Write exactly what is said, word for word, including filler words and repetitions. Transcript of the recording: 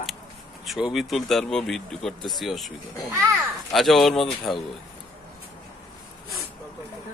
ছবি তুলতে পারবো, ভিডিও করতেছি, অসুবিধা। আচ্ছা, ওর মতো থাকবো।